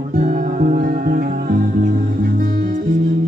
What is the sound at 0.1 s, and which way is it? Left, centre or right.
Music, right.